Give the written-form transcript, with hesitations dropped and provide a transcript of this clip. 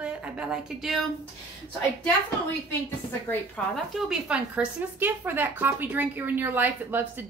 I bet I could do. So I definitely think this is a great product. It will be a fun Christmas gift for that coffee drinker in your life that loves to